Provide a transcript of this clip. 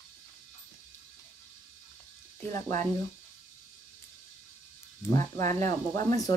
ที่รักหวานอยู่ หวานแล้ว บอกว่ามันสด